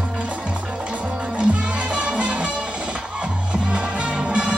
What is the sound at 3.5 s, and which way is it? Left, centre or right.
Music, right.